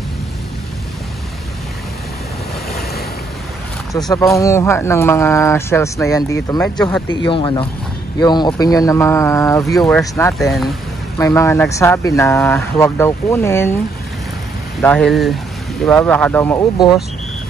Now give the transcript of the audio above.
So sa pangunguha ng mga shells na yan dito, medyo hati yung opinion ng mga viewers natin. May mga nagsabi na huwag daw kunin dahil, di ba, baka daw maubos.